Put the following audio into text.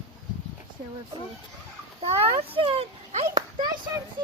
Şey. Tavşan. Ay tavşan.